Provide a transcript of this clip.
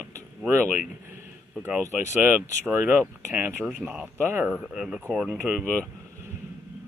really, because they said straight up cancer's not there. And according to the